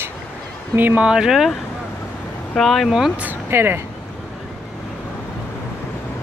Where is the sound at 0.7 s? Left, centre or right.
Right.